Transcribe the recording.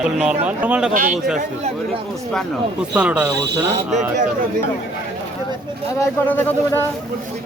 নর্মালটা কত বলছে আজকে? 55 টাকা বলছে না? আচ্ছা।